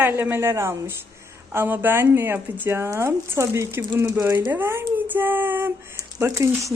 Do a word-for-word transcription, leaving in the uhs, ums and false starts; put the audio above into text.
Şekerlemeler almış. Ama ben ne yapacağım? Tabii ki bunu böyle vermeyeceğim. Bakın şimdi.